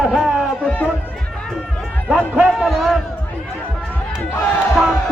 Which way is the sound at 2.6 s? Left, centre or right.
Centre.